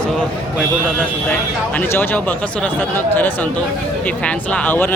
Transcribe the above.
So वैभव दादा सुद्धा आहे. आणि जेव्हा जेव्हा बकासूर असतात ना, खरं सांगतो की फॅन्सला आवरण.